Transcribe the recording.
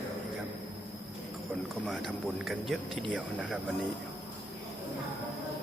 ครับ คนก็มาทำบุญกันเยอะทีเดียวนะครับ วันนี้